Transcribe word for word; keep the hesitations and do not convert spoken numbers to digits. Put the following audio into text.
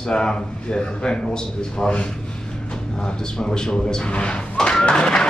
Um, yeah, it's been awesome for this club, and uh, just want to wish you all the best from now.